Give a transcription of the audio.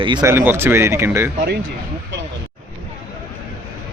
ഈ സൈഡിലും കുറച്ച് പേര് ഇരിക്കുന്നുണ്ട്.